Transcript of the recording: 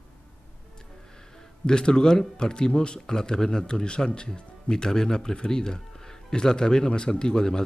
De este lugar partimos a la taberna Antonio Sánchez, mi taberna preferida. Es la taberna más antigua de Madrid.